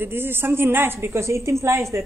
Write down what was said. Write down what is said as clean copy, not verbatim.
This is something nice because it implies that